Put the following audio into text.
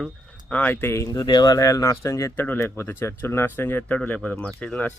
అయితే హిందూ దేవాలయాలు నాశనం చేస్తాడు, లేకపోతే చర్చిలు నాశనం చేస్తాడు, లేకపోతే మసీదులు నాశనం.